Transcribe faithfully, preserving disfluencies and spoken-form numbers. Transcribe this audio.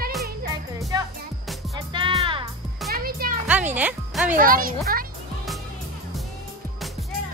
やったー。アミね、アミが鬼ね。